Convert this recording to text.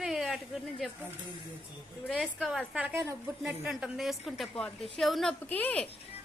వాటి గురించి చెప్పు. ఇప్పుడు వేసుకోవాలి, తలకాయ నొప్పి పుట్టినట్టు ఉంటుంది, వేసుకుంటే పోద్ది. చెవు నొప్పికి.